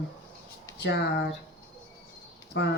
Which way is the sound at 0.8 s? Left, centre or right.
Left.